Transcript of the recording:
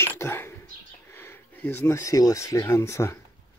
Что-то износилось слегонца.